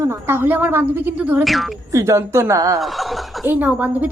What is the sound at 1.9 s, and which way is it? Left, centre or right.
Speech, right.